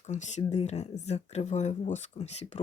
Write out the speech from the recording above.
Всі дири, закриваю воском всі.